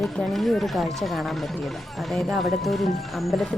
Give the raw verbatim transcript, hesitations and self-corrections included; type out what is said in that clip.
ാണ് ഈ ഒരു കാഴ്ച കാണാൻ പറ്റിയത്. അതായത് അവിടുത്തെ ഒരു അമ്പലത്തിൽ.